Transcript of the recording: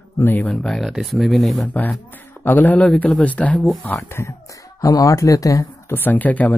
नहीं बन पाएगा, तो इसमें भी नहीं बन पाया। अगला वाला विकल्प बचता है वो 8 है। हम 8 लेते हैं तो संख्या क्या बन